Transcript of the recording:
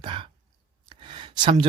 3절.